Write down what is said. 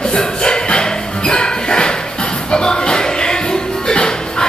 So shake your ass, clap your hands, bob your head and move your feet.